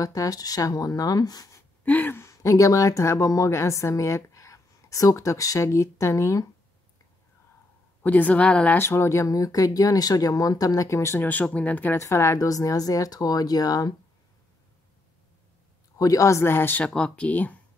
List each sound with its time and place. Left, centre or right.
0.0 s speech: left
1.9 s speech: left
2.3 s a woman's voice: left
8.0 s speech: left
8.7 s speech: left
11.1 s speech: left
12.0 s a woman's voice: left
12.4 s speech: left
16.0 s a woman's voice: left
16.4 s speech: left
16.8 s speech: centre